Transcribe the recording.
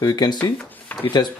So you can see it has